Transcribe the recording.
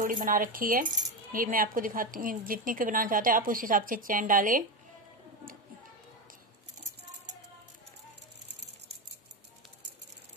जोड़ी बना रखी है, ये मैं आपको दिखाती हूँ। जितनी के बनाना चाहते हैं आप उस हिसाब से चैन डालें।